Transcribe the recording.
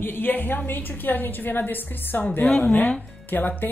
E é realmente o que a gente vê na descrição dela, né? Que ela tem